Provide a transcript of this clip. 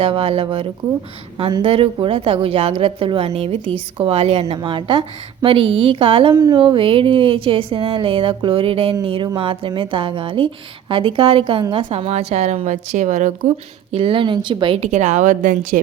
వాళ్ళ వరకు అందరూ కూడా తగు జాగ్రత్తలు అనేవి తీసుకోవాలి అన్నమాట. మరి ఈ కాలంలో వేడి చేసిన లేదా క్లోరిడైన్ నీరు మాత్రమే తాగాలి. అధికారికంగా సమాచారం వచ్చే వరకు ఇళ్ళ నుంచి బయటికి రావద్దని.